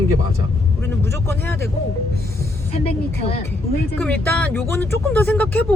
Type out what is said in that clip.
게 맞아. 우리는 무조건 해야 되고. 300m 앞 우회전. 그럼 일단 요거는 조금 더 생각해보고.